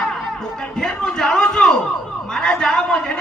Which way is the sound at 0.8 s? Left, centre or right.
Centre.